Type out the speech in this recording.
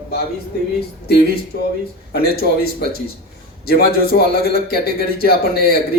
22-23, 23-24 અને 24-25, જેમાં જોશો અલગ અલગ કેટેગરી છે. આપણને એગ્રી.